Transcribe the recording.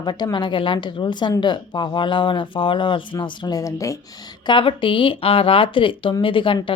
కాబట్టి మనకు ఎలాంటి rules and follow అవ్వాల్సిన అవసరం లేదండి. కాబట్టి ఆ రాత్రి 9 గంటల.